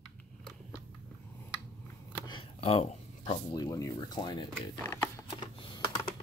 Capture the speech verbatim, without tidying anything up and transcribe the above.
Oh, probably when you recline it, it.